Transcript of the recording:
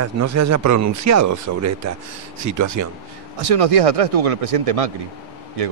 No se haya pronunciado sobre esta situación. Hace unos días atrás estuvo con el presidente Macri y el